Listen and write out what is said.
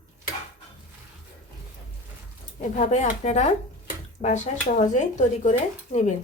এভাবে আপনারা বাসায় সহজেই তৈরি করে নেবেন।